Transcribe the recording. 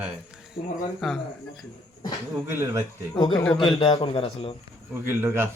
হ্যাঁ। উকিলের বাড়িতে। উকিলটা কোনকার আছিল? উকিল গাছ।